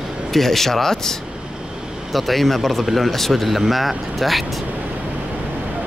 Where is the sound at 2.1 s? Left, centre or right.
Centre.